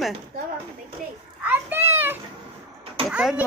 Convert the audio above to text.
Mi? Tamam, bekleyin. Anne! Efendim?